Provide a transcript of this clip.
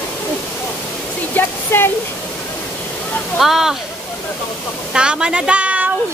Si Jackson. Ah, tama na daw.